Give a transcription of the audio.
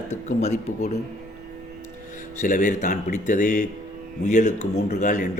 எல்லாத்துக்கும் மதிப்பு கொடு. சில பேர் தான் பிடித்ததே முயலுக்கு மூன்று கால் என்று.